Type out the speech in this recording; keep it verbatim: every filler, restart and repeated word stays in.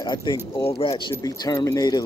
I think all rats should be terminated.